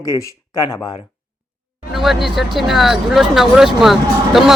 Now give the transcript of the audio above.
યોગેશ કાનાબાર. નવાજની છઠ્ઠીના જુલુસના ઉરસમાં તમામ.